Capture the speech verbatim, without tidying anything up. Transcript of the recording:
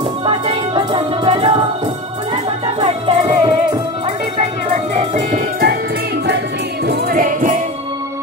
పాత ఇనుప సందుకలో ఉన్న కొత్త బట్టలే ఒంటిపైకి వచ్చేసి గల్లీ గల్లీ ఊరేగే.